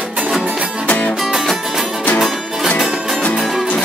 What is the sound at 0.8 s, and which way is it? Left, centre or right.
Music, left.